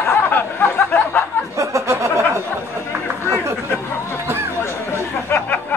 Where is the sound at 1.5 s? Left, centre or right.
Right.